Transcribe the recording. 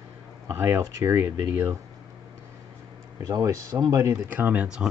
My High Elf Chariot video. There's always somebody that comments on.